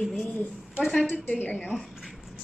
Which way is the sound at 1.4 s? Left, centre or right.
Left.